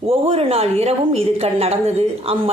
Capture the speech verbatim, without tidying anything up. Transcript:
ஒவ்வொரு நாள் இரவும் இது நடந்தது. அம்.